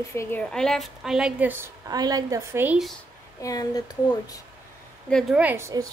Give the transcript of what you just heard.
Figure. I like this. I like the face and the torch. The dress is